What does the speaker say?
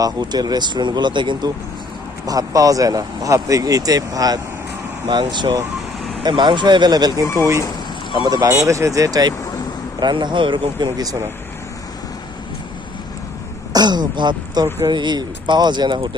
Hotel রেস্টুরেন্টগুলোতে কিন্তু ভাত পাওয়া যায় না। ভাত এই টাইপ ভাত, মাংস, হ্যাঁ মাংস অ্যাভেলেবেল, কিন্তু ওই আমাদের বাংলাদেশে যে টাইপ রান্না হয় ওরকম কোনো কিছু না। ভাত তরকারি পাওয়া যায় না হোটেল।